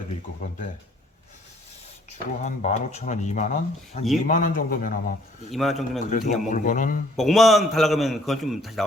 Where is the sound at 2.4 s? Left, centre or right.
Left.